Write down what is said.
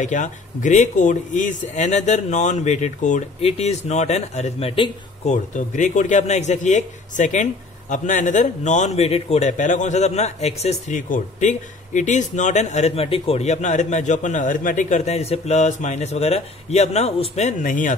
क्या? Gray code is another non weighted code, it is not an arithmetic code. तो grey code क्या अपना exactly एक second अपना another non weighted code है। पहला कौन सा था अपना? XS3 code, ठीक। It is not an arithmetic code, ये अपना अरिथमेटिक जो अपन अरिथमेटिक करते हैं जैसे प्लस माइनस वगैरह, ये अपना उसमें नहीं आता।